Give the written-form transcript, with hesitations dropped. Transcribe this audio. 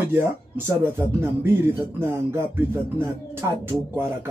Mstari wa 32, 30 ngapi, 33 kwa haraka.